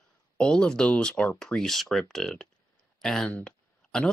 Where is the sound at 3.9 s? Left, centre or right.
Centre.